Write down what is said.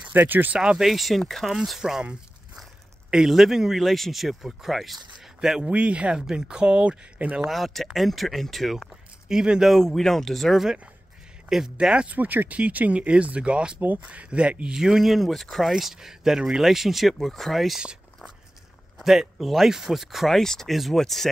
That your salvation comes from a living relationship with Christ that we have been called and allowed to enter into, even though we don't deserve it. If that's what you're teaching is the gospel, that union with Christ, that a relationship with Christ, that life with Christ is what saves.